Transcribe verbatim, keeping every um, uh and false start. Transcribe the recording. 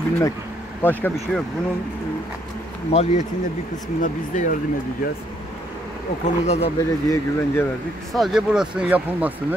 Bilmek. Başka bir şey yok. Bunun maliyetinde bir kısmına biz de yardım edeceğiz. O konuda da belediye güvence verdik. Sadece burasının yapılmasını.